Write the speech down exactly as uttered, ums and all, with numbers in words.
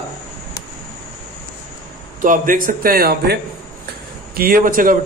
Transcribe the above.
तो आप देख सकते हैं यहाँ पे कि ये बच्चे का।